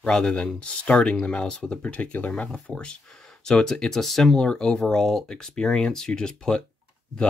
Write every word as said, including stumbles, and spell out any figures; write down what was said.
rather than starting the mouse with a particular amount of force. So it's, it's a similar overall experience. You just put the